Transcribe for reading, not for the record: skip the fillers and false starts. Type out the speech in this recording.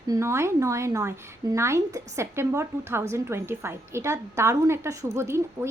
999, 9th September 2025। এটা দারুণ একটা শুভ দিন। ওই।